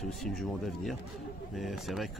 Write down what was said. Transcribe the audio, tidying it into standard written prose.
C'est aussi une jument d'avenir, mais c'est vrai.